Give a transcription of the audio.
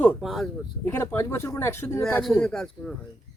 5 বছর। এখানে 5 বছর কোনো 100 দিনের কাজ নেই? 100 দিনের কাজ কোনো হয়নি।